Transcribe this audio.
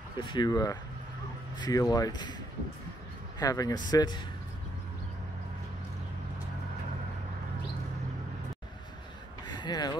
If you feel like having a sit. Yeah,